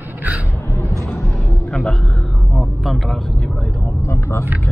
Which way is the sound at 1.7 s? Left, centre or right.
Centre.